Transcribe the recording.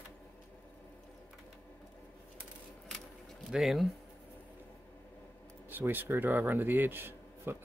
Then, just a wee screwdriver under the edge, flip